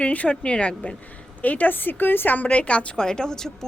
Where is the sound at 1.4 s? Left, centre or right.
Left.